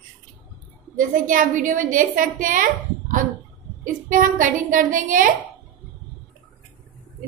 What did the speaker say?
जैसे कि आप वीडियो में देख सकते हैं। अब इस पे हम कटिंग कर देंगे।